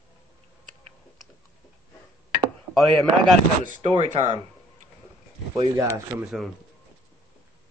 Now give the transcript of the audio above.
Oh yeah, man, I got another story time for you guys coming soon.